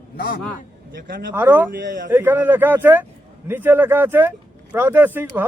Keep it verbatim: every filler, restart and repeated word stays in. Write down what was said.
আরো এইখানে লেখা আছে, নিচে লেখা আছে প্রাদেশিক।